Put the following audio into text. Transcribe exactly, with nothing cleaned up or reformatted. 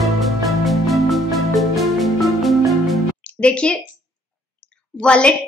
देखिए वॉलेट।